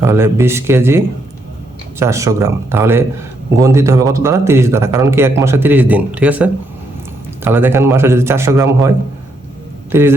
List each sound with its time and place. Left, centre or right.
0.0 s speech: centre
9.9 s speech: centre